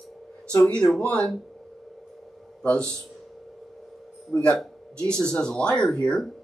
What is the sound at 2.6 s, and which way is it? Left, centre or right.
Speech, centre.